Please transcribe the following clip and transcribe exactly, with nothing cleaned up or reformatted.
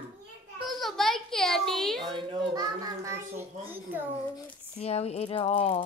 Those are my candy. I know, but we were just so hungry. Yeah, we ate it all.